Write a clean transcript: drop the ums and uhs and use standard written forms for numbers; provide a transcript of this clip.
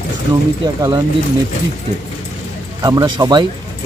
নমিতা কালান্দির নেতৃত্বে আমরা সবাই।